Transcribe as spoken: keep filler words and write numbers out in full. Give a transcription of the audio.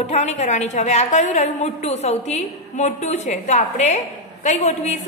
ગોઠવણી કરવાની છે. હવે આ કયું રહ્યું? મોટું, સૌથી મોટું છે. તો આપણે કઈ ગોઠવીશું?